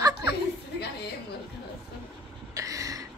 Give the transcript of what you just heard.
కానీ ఏం కొనుక్కోవచ్చు.